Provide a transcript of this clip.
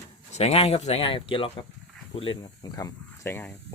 ใส่ง่ายครับใส่ง่ายครับเกียร์ล็อกครับพูดเล่นครับผมคำใส่ง่ายครับ